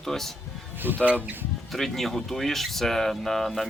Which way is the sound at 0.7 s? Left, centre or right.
Right.